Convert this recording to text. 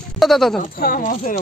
দাদা।